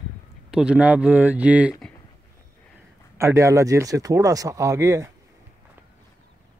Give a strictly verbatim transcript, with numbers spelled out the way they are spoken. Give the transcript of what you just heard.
तो जनाब ये अडयाला जेल से थोड़ा सा आगे है।